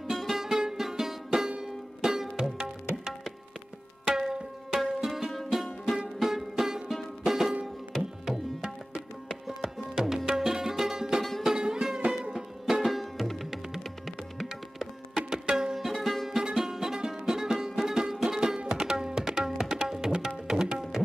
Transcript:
(no speech)